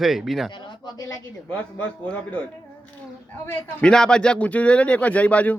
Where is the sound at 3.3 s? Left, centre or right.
Left.